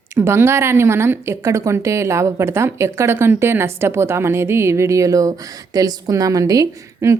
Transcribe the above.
బంగారాన్ని మనం ఎక్కడ కొంటే లాభపడతాం, ఎక్కడ కొంటే నష్టపోతాం అనేది ఈ వీడియోలో తెలుసుకుందామండి.